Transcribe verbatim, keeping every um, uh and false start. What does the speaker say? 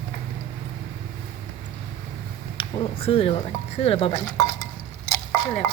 โอ้คือเลยบ่บัดนี้คือเลยบ่บัดนี้ คือแล้ว